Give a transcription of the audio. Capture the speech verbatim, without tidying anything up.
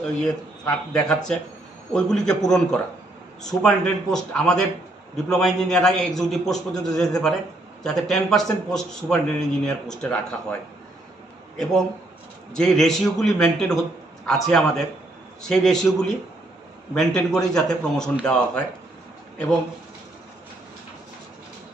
ইয়ে ফাঁক দেখাচ্ছে, ওইগুলিকে পূরণ করা। সুপারিনটেন্ডেন্ট পোস্ট আমাদের ডিপ্লোমা ইঞ্জিনিয়াররা এক্সিকিউটিভ পোস্ট পর্যন্ত যেতে পারে, যাতে ten percent post superintendent engineer পোস্টে রাখা হয় এবং যেই রেশিওগুলি মেনটেন আছে আমাদের, সেই রেশিওগুলি মেনটেন করেই যাতে প্রমোশন দেওয়া হয়। এবং।